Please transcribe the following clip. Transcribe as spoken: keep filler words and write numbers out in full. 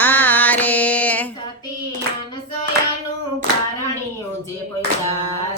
રે. સતી અનસૂયાનું પારણિયું જે કોઈ.